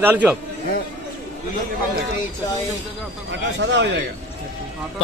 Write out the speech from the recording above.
आलू चॉप। सादा हो जाएगा।